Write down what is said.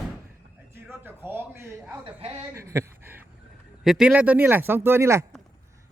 ไอ้ที่รถเจ้าของนี่เอาแต่แพง เฮตินแล้วตัวนี้แหละสองตัวนี่แหละ